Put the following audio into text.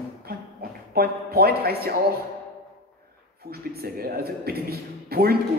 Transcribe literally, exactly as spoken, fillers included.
Point, Point, Point, Point heißt ja auch Fußspitze, gell? Also bitte nicht Point.